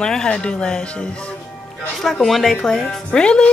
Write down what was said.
Learn how to do lashes. It's like a one-day class. Really?